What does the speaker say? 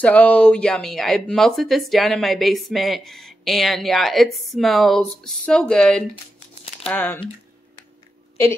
So yummy. I melted this down in my basement, and yeah, it smells so good. It